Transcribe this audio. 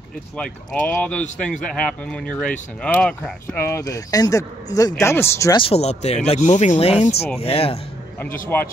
It's like all those things that happen when you're racing. Oh, crash. Oh, this. And that was stressful up there, like moving lanes. Yeah. I'm just watching.